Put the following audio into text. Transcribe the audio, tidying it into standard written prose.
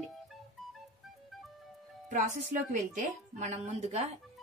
ప్రాసెస్లోకి వెళ్తే మనం ముందుగా